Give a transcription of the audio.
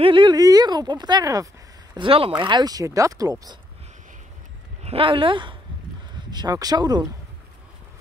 Willen jullie hier op het erf? Het is wel een mooi huisje, dat klopt. Ruilen? Zou ik zo doen.